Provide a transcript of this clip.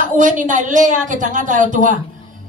Taʻu eni naʻe lea ʻaki e tangata ʻo e ʻOtua.